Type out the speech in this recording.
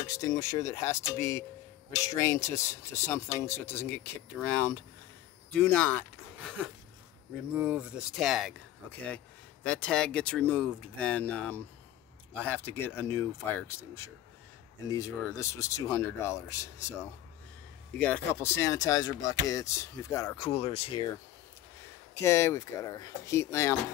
Extinguisher that has to be restrained to something so it doesn't get kicked around. Do not remove this tag, okay? If that tag gets removed, then I have to get a new fire extinguisher. And this was $200. So you got a couple sanitizer buckets. We've got our coolers here. Okay, we've got our heat lamp.